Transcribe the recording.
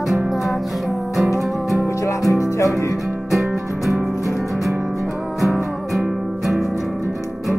I'm not sure. Would you like me to tell you?